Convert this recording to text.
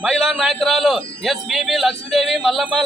మహిళా నాయకురాలు ఎస్బిబి లక్ష్మీదేవి, మల్లమ్మ.